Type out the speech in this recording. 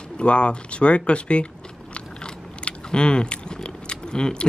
Wow, it's very crispy.